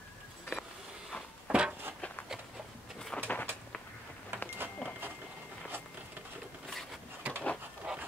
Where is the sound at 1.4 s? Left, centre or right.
Centre.